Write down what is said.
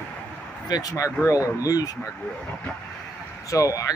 fix my grill or lose my grill. So I